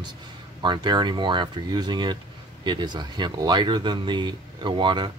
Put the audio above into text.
Aren't there anymore after using it. It is a hint lighter than the Iwata.